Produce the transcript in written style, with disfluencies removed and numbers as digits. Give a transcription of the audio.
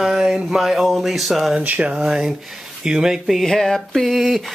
My only sunshine. You make me happy.